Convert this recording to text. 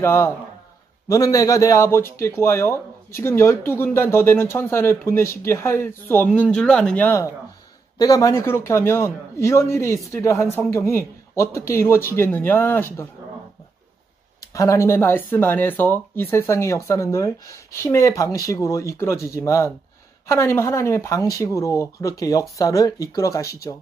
너는 내가 내 아버지께 구하여 지금 12군단 더 되는 천사를 보내시게 할 수 없는 줄로 아느냐? 내가 만약 그렇게 하면 이런 일이 있으리라 한 성경이 어떻게 이루어지겠느냐 하시더라. 하나님의 말씀 안에서 이 세상의 역사는 늘 힘의 방식으로 이끌어지지만 하나님은 하나님의 방식으로 그렇게 역사를 이끌어 가시죠.